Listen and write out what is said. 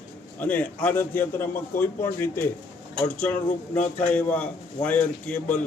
અને આ રથયાત્રામાં કોઈ પણ રીતે અડચણરૂપ ન થાય એવા વાયર, કેબલ.